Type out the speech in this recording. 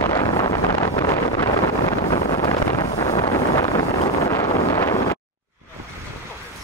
(no speech)